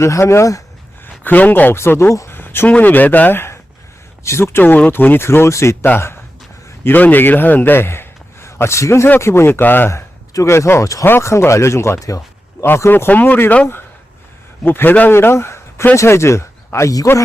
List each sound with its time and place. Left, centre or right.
0.0 s speech: left
1.2 s speech: left
1.7 s speech: left
2.6 s speech: left
4.9 s speech: left
6.8 s a man's voice: left
9.9 s speech: left
13.1 s speech: left